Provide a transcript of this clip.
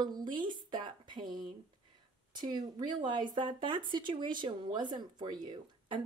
Release that pain, to realize that that situation wasn't for you. And